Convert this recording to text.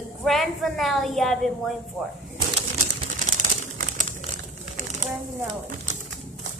The grand finale I've been waiting for. The grand finale.